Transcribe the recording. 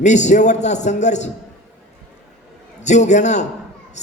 मी शेवटचा संघर्ष जीव घेणार.